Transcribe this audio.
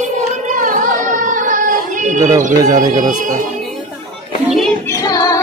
गर्भगृह जाने का रास्ता।